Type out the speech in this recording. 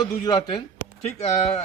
দুজোড়া train ঠিক।